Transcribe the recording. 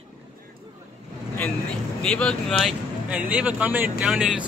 And leave a like and leave a comment down in the